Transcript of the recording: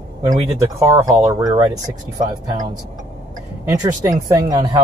When we did the car hauler, we were right at 65 pounds. Interesting thing on how